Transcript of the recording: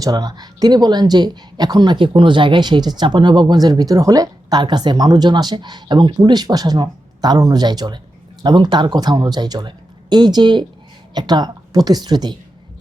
চলে না। তিনি বলেন যে এখন নাকি কোনো জায়গায় সেইটা চাঁপাইনবাবগঞ্জের ভিতরে হলে তার কাছে মানুষজন আসে এবং পুলিশ প্রশাসন তার অনুযায়ী চলে এবং তার কথা অনুযায়ী চলে। এই যে একটা প্রতিশ্রুতি,